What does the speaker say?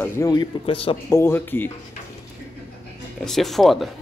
Fazer o wiper com essa porra aqui. Vai ser foda.